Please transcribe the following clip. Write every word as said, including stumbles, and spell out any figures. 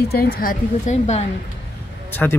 चाहिँ छातीको चाहिँ बानी। छाती।